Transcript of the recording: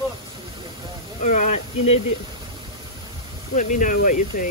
Alright, you need to let me know what you think.